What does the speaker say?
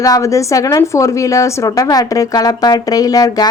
அதாவது second hand four wheelers, rotavator, கலப்பை, trailer,